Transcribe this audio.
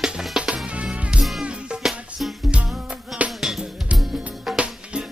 He's got you covered.